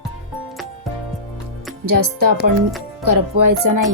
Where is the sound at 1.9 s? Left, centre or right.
Right.